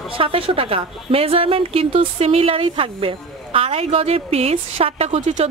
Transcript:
2700 টাকা। মেজারমেন্ট কিন্তু সিমিলারই থাকবে। 2.5 গজের পিস, 7টা কুচি।